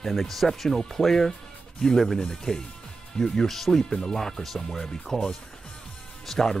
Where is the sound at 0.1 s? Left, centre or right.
Centre.